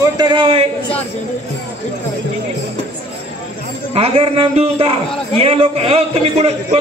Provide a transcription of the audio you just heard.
कोणतं गाव आहे? आगर नांदुदा. या लोक तुम्ही कुठं?